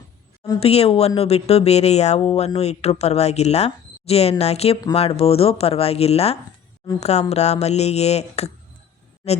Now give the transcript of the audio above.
ಸಂಪಿಗೆ ಹೂವನ್ನು ಬಿಟ್ಟು ಬೇರೆ ಯಾವ ಹೂವನ್ನು ಇಟ್ಟರೂ ಪರವಾಗಿಲ್ಲ. ಪೂಜೆಯನ್ನು ಹಾಕಿ ಮಾಡ್ಬೋದು, ಪರವಾಗಿಲ್ಲ. ಕನಕಾಂಬ್ರ, ಮಲ್ಲಿಗೆ.